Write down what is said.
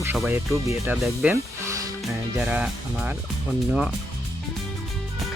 সবাই একটু বিয়েটা দেখবেন। যারা আমার অন্য।